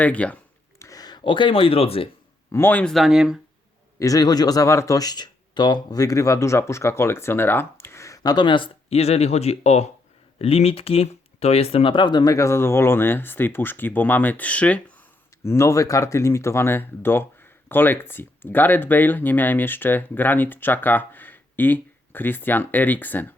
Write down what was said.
Legia. Ok, moi drodzy, moim zdaniem, jeżeli chodzi o zawartość, to wygrywa duża puszka kolekcjonera. Natomiast jeżeli chodzi o limitki, to jestem naprawdę mega zadowolony z tej puszki, bo mamy trzy nowe karty limitowane do kolekcji. Gareth Bale, nie miałem jeszcze, Granit Xhaka i Christian Eriksen.